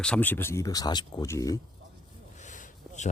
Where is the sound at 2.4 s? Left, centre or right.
Left.